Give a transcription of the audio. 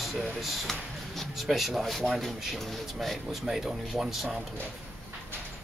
This specialized winding machine that's made was made only one sample of.